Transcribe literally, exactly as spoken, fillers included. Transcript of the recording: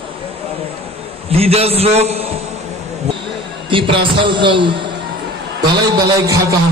Leaders rok Tiprasa belai belai kha kaham.